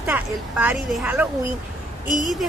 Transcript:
El party de Halloween y